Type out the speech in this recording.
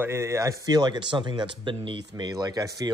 I feel like it's something that's beneath me. Like I feel